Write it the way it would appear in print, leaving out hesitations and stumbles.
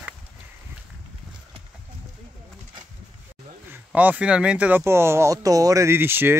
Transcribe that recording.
Oh, finalmente dopo 8 ore di discesa.